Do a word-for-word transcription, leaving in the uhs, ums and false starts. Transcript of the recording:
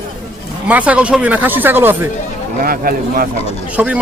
মা ছাগল সবই না খাসি ছাগলও আছে? না, খালি মা ছাগল। সবই।